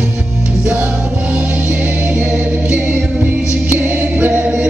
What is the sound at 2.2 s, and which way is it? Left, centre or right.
Music, right.